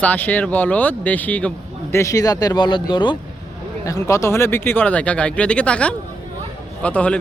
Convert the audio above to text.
চাষের বলদ, দেশি দেশি জাতের বলদ গরু। এখন কত হলে বিক্রি করা যায় কাকা? একটু এদিকে তাকান, কত হলে?